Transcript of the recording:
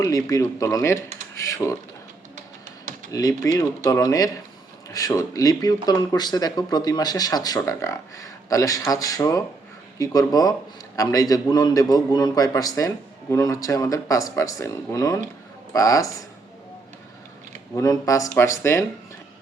লিপির উত্তোলনের সুদ। লিপির উত্তোলনের সুদ, লিপি উত্তোলন করছে দেখো প্রতি মাসে 700 টাকা। তাহলে 700 কি করব আমরা? এই যে গুণন দেব, গুণন কয় পার্সেন্ট? গুণন হচ্ছে আমাদের 5%, গুণন 5, গুণন 5%।